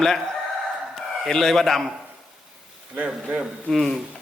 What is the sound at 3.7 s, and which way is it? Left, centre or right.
Speech, centre.